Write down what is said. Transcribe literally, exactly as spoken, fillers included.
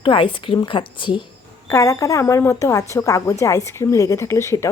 একটু আইসক্রিম খাচ্ছি। কারা কারা আমার মতো আছো কাগজে আইসক্রিম লেগে থাকলে সেটাও।